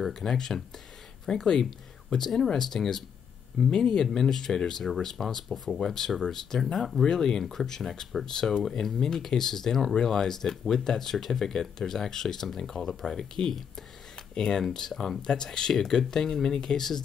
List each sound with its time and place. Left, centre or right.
0.1 s speech: centre
13.2 s speech: centre
14.3 s speech: left
14.9 s speech: centre
15.2 s speech: left